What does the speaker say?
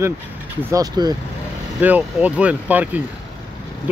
I zašto je deo odvojen parking.